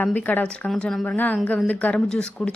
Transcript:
தம்பி கடை வச்சுருக்காங்கன்னு சொன்ன பாருங்க. அங்கே வந்து கரும்பு ஜூஸ் குடிச்சு.